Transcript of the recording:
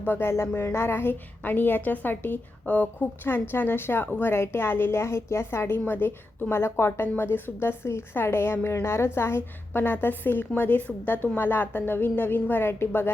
बघायला मिळणार आहे आणि याच्यासाठी खूप छान छान अशा व्हरायटी आलेल्या आहेत. या साडीमध्ये तुम्हाला कॉटनमध्ये सुद्धा सिल्क साड्या या मिळणारच आहे, पण आता सिल्कमध्ये सुद्धा तुम्हाला आता नवीन नवीन व्हरायटी बघायला.